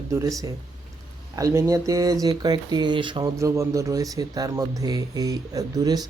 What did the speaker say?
দুরেসে। আলবেনিয়াতে যে কয়েকটি সমুদ্র বন্দর রয়েছে তার মধ্যে এই দুরেস।